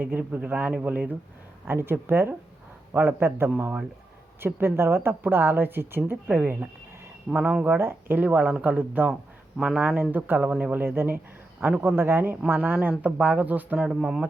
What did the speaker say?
దగ్గరికి రానివ్వలేదు అని చెప్పారు వాళ్ళ పెద్దమ్మ వాళ్ళు. చెప్పిన తర్వాత అప్పుడు ఆలోచించింది ప్రవీణ, మనం కూడా వెళ్ళి వాళ్ళని కలుద్దాం, మా నాన్న ఎందుకు కలవనివ్వలేదని అనుకుంది. కానీ మా నాన్న ఎంత బాగా చూస్తున్నాడు, మా అమ్మ.